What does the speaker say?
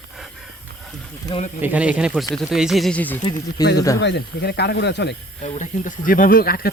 এখানে এখানে পড়ছে তো, এই যে এই যে, এই যে, এই যে দুটা। এখানে কাটা করে আছে অনেক। ওটা কিন্তু আজকে যেভাবে হোক আটকা।